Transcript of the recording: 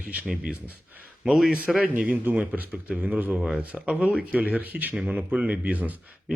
Бізнес. Малий і середній, він думає перспективи, він розвивається. А великий олігархічний монопольний бізнес, він